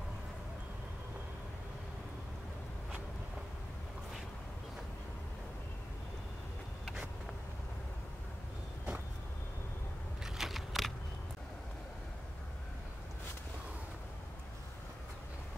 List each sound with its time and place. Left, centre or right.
10.2 s biting: centre